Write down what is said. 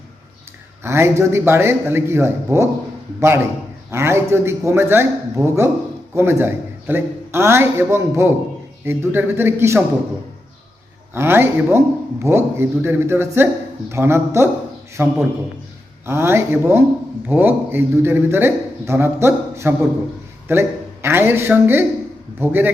আয় যদি বাড়ে তাহলে কি হয়? ভোগ বাড়ে। আয় যদি কমে যায়, ভোগও কমে যায়। তাহলে আয় এবং ভোগ এই দুটোর ভিতরে কি সম্পর্ক? আয় এবং ভোগ এই দুটোর ভিতরে হচ্ছে ধনাত্মক সম্পর্ক। আয় এবং ভোগ এই দুটোর ভিতরে ধনাত্মক সম্পর্ক। তাহলে আয়ের সঙ্গে ভোগের।